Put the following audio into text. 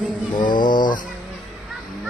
الله.